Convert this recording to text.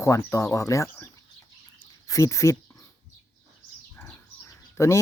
ขอนตอกออกแล้ว ฟิตฟิต ตัวนี้